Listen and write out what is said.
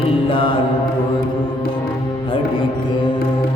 அல்லால் ஒருவன் அடிக்க.